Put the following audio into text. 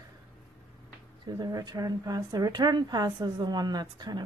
To the return pass. The return pass is the one that's kind of